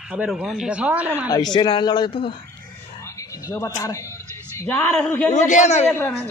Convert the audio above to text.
अबे रुको, देखो ना। ऐसे ना लड़े तो। जो बता रहे जा रहे, रुकिए। रुकिए ना। एक रन है।